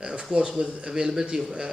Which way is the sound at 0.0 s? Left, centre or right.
Centre.